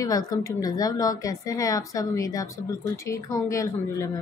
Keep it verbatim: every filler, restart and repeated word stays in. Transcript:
Welcome to Munazza vlog. कैसे हैं आप सब? उम्मीद आप सब बिल्कुल ठीक होंगे। अल्हम्दुलिल्लाह मैं।